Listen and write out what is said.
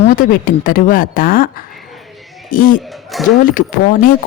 మూత పెట్టిన తరువాత ఈ జోలికి పోనే.